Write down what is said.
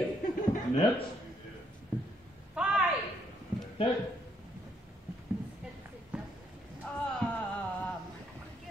Next. 5. Okay.